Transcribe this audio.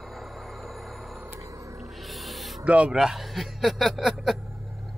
Dobra.